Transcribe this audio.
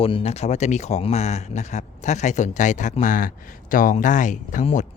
นะครับว่าจะมีของมานะครับ ถ้าใครสนใจทักมาจองได้ทั้งหมด